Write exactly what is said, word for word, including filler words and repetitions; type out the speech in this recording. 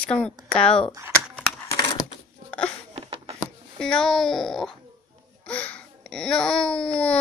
Gonna go. No. No.